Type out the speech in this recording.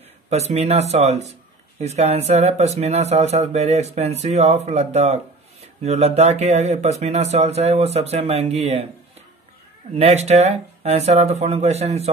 Pashmina shawls. इसका answer है pashmina shawls are very expensive of Ladakh. जो लद्दाख के पश्मीना शॉल्स है वो सबसे महंगी है। नेक्स्ट है answer of the following question.